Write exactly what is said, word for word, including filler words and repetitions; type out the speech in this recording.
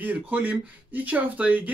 Bir kolim iki haftayı.